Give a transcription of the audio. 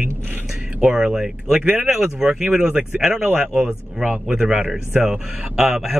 Or like the internet was working, but it was like, I don't know what was wrong with the router. So I have